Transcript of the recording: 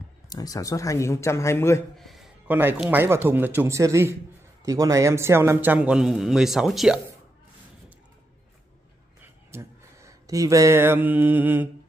Đấy, sản xuất 2020. Con này cũng máy và thùng là trùng series. Thì con này em sale 500 còn 16 triệu. Thì về.